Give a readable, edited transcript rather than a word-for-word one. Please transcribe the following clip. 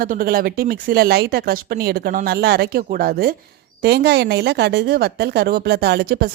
துண்டுகளை வெட்டி மிக்சியில் லைட்டாக க்ரஷ் பண்ணி எடுக்கணும், நல்லா அரைக்கக்கூடாது. தேங்காய் எண்ணெயில் கடுகு, வத்தல், கருவேப்பிலை தாளித்து.